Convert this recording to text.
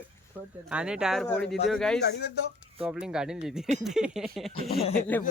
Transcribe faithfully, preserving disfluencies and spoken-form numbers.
આને ટાયર ફોડી દીધો ગાઈસ, ટોપલિંગ કાઢીને લીધી એટલે.